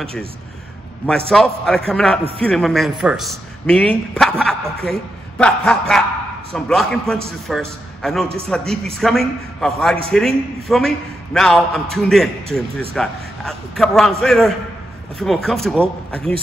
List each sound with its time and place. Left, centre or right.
1.3 s a man's voice: centre